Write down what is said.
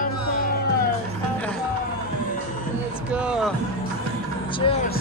Let's go. Cheers.